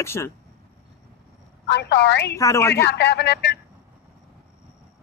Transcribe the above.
I'm sorry? How do I You'd have to have an